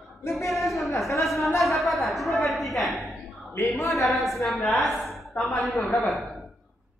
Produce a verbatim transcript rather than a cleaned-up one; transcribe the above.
Lebih dari sembilan belas. Kalau sembilan belas dapat tak? Cuba gantikan. lima darab sembilan belas tambah lima berapa?